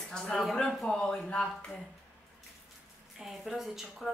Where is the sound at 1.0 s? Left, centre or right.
Left.